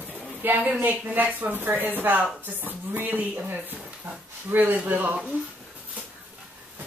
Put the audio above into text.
Yeah, I'm going to make the next one for Isabel just really, I'm going to really little.